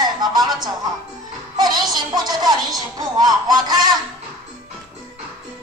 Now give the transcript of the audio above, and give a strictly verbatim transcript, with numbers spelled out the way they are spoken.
慢慢咧做吼，会菱形步就跳菱形步吼，换跤。